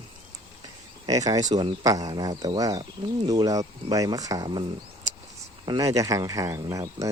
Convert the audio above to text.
คล้ายๆสวนป่านะครับ แต่ว่าดูแล้วใบมะขามมันน่าจะห่างๆนะครับ